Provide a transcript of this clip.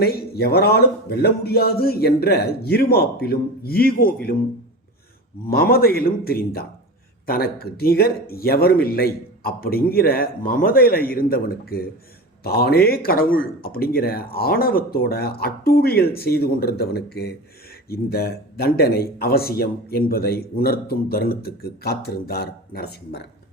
எவராலும் வெல்ல முடியாது என்ற இருமாப்பிலும் ஈகோவிலும் மமதையிலும் திரிந்தான். தனக்கு நிகர் எவரும் இல்லை அப்படிங்கிற மமதையில இருந்தவனுக்கு தானே கடவுள் அப்படிங்கிற ஆணவத்தோட அட்டூழியல் செய்து கொண்டிருந்தவனுக்கு இந்த தண்டனை அவசியம் என்பதை உணர்த்தும் தருணத்துக்கு காத்திருந்தார் நரசிம்மர்.